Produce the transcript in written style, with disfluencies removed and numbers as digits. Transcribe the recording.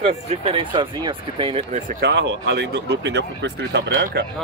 Outras diferençazinhas que tem nesse carro, além do pneu com escrita branca,